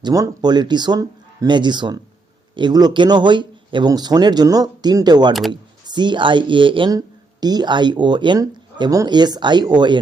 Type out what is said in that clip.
যেমন পলিটিশন, ম্যাজিশন। এগুলো কেন হয়? এবং সনের জন্য তিনটে ওয়ার্ড হয়, CIAN, TION এবং SION।